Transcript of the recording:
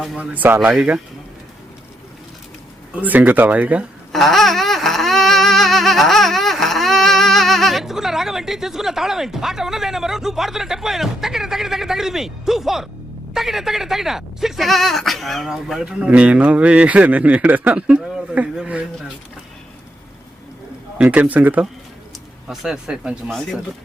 చాలా ఇక సింగుతావా ఇక? ఎంచుకున్న రాగం ఏంటి, తీసుకున్న తాళం ఏంటి? పాట ఉన్నదే నెంబరు, నువ్వు పాడుతున్న టెంపో అయినా తగిన తగిన తగిన తగిన 2 4 తగిన తగిన తగిన 6. నేను వీడని నీడను. ఇంకేం సింగుతావు? వస్తాయి వస్తాయి, కొంచెం ఆగు సార్.